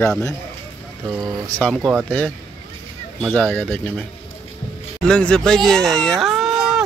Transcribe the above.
में तो शाम को आते हैं, मज़ा आएगा देखने में। लोंजोब्बाय बियो। या।